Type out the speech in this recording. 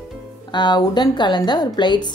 உடன் கலந்த ஒரு பிளேட்.